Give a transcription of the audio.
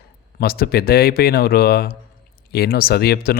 మస్తు పెద్దగా అయిపోయినవురా, ఎన్నో చదువు చెప్తున్నావు.